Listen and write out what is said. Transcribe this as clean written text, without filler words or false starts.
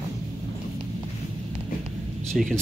So you can